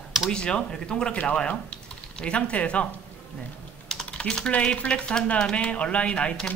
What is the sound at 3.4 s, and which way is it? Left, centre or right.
Typing, centre.